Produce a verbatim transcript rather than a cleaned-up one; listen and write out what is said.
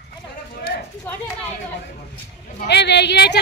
ए भेगिरहेछ।